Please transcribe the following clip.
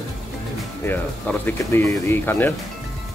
Ya, taruh sedikit di ikannya.